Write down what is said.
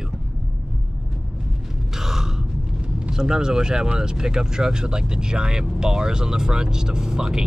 Sometimes I wish I had one of those pickup trucks with like the giant bars on the front just to fucking